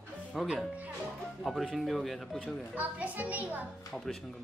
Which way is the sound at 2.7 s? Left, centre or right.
Centre.